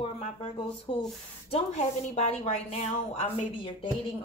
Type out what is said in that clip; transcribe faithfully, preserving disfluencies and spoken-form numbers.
For my Virgos who don't have anybody right now, uh, maybe you're dating.